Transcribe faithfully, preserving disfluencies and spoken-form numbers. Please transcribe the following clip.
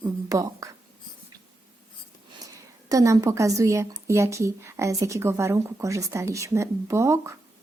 Bok. To nam pokazuje, jaki, z jakiego warunku korzystaliśmy. Bok.